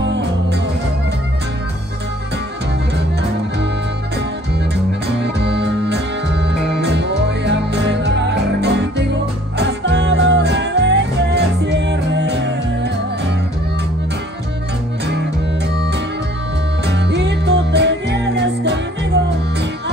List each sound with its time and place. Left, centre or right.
0.0 s music: right
5.0 s music: right
16.8 s music: right